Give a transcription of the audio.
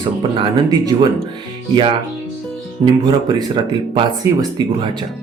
संपन्न आनंदी जीवन या निंभोरा परिसरातील पाचही वसतिगृहाच्या.